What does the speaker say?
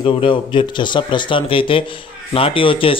Video update చేస్తా. ప్రస్తుతానికైతే నాటి వచ్చేసి.